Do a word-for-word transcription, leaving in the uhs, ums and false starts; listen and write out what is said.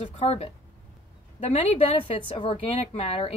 Of carbon. The many benefits of organic matter.